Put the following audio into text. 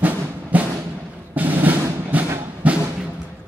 (no speech)